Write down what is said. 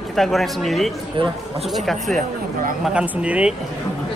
Kita goreng sendiri, Kushikatsu ya. Makan sendiri.